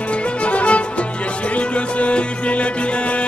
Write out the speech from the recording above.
Yeşil göze bile bile.